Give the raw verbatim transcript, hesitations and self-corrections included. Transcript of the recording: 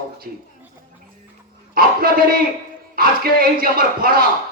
উচিত। আপনাদেরই আজকে এই যে আমার পাড়া।